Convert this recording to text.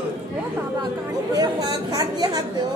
ও বাবা, হাত দিয়ে হাত।